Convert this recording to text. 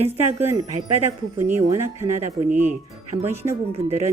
댄스탁은 발바닥 부분이 워낙 편하다 보니 한번 신어본 분들은